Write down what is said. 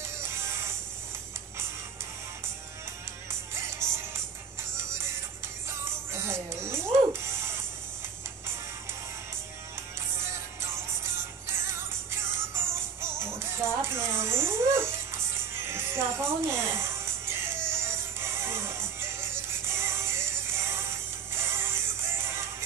Okay, woo! Don't stop now, woo! Don't stop on that. Yeah.